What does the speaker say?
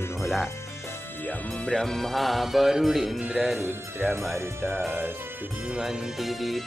हुनुहोला। यं ब्रह्मा वरुणेन्द्र रुद्रमरुतस्तुन्वन्ति।